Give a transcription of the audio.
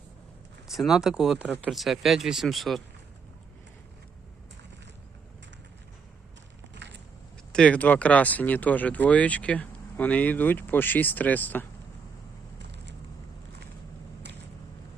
Ціна такого тракторця 5800. Тих два красені теж двоєчки, вони йдуть по 6300.